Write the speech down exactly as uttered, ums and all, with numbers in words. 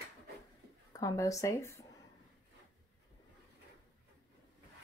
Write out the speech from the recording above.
Combo safe.